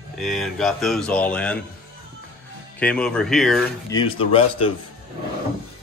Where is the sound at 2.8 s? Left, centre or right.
Centre.